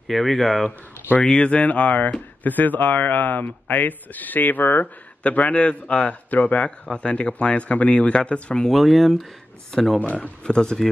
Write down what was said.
Here we go. We're using our, this is our ice shaver. The brand is ThroBak, Authentic Appliance Company. We got this from Williams Sonoma, for those of you